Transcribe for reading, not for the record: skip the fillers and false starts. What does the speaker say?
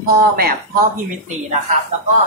ท่อแบบท่อ PVC นะครับ แล้วก็